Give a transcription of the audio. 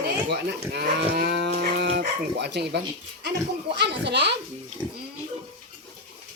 Kuha na. Na pungkuan siyang iban. Ano pungkuan? Asalag?